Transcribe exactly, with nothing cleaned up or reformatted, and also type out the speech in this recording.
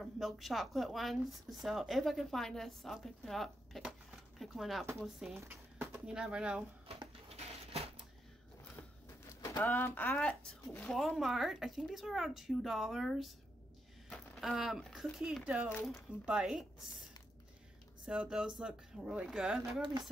Milk chocolate ones. So if I can find this, I'll pick it up. Pick, pick one up. We'll see. You never know. Um, at Walmart, I think these were around two dollars. Um, cookie dough bites. So those look really good. They're gonna be